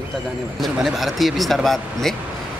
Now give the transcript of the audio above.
उता जाने भने भारतीय विस्तारवादले।